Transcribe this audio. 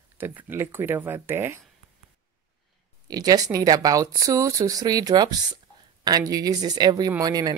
The liquid over there. You just need about 2 to 3 drops, and you use this every morning and